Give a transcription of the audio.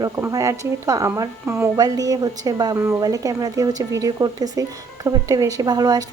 রকম হয়। আর যেহেতু আমার মোবাইল দিয়ে হচ্ছে বা মোবাইলে ক্যামেরা দিয়ে হচ্ছে ভিডিও করতেছি, খুব একটা বেশি ভালো আসতে।